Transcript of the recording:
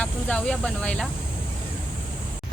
आपण जाऊया बनवायला.